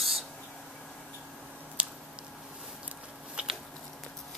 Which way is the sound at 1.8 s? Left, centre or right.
Right.